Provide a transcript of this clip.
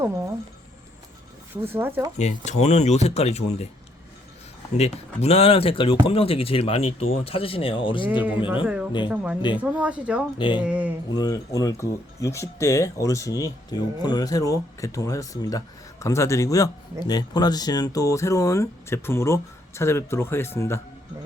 뭐 우수하죠. 예, 저는 요 색깔이 좋은데. 근데 무난한 색깔, 요 검정색이 제일 많이 또 찾으시네요. 어르신들 네, 보면은. 맞아요. 네, 가장 많이 네. 선호하시죠. 네. 오늘 그 60대 어르신이 또 요 폰을 새로 개통을 하셨습니다. 감사드리고요. 네. 네, 폰 아저씨는 또 새로운 제품으로 찾아뵙도록 하겠습니다. 네.